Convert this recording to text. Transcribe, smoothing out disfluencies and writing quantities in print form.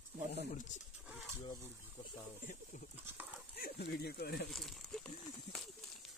Video କର।